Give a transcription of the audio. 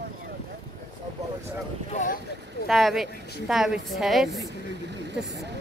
There it is. The